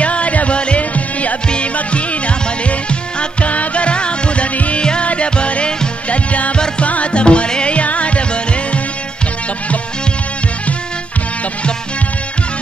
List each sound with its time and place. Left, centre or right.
0.0 s music: left